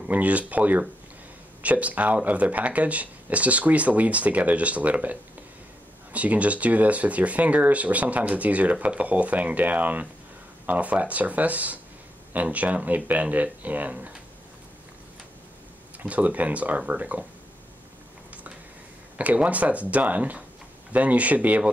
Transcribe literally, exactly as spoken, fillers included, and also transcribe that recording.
When you just pull your chips out of their package, is to squeeze the leads together just a little bit. So you can just do this with your fingers, or sometimes it's easier to put the whole thing down on a flat surface and gently bend it in until the pins are vertical. Okay, once that's done, then you should be able